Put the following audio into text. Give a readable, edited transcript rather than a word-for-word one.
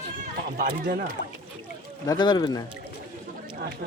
বাড়ি যায় না। ধরতে পারবেন না।